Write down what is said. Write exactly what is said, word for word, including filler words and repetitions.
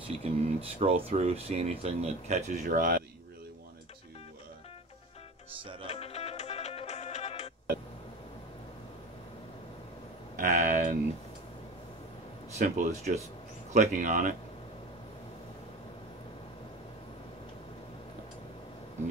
You can scroll through, see anything that catches your eye that you really wanted to uh, set up. And simple as just clicking on it.